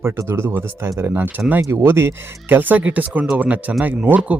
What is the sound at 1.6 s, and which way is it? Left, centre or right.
Speech, right.